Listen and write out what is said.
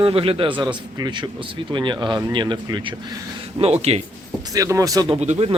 Виглядає зараз, включу освітлення. Ага, ні, не включу. Ну окей. Я думаю, все одно буде видно.